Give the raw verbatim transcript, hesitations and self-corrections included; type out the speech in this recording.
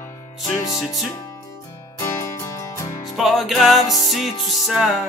Tu le sais-tu? C'est pas grave si tu sais.